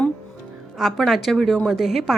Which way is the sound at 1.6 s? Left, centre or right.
Centre.